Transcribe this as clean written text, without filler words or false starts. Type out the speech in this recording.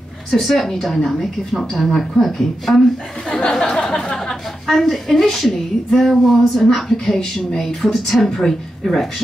So certainly dynamic, if not downright quirky. And initially there was an application made for the temporary erection.